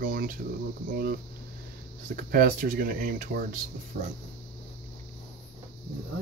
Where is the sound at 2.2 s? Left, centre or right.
Right.